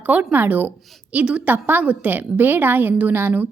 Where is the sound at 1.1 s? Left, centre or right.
Right.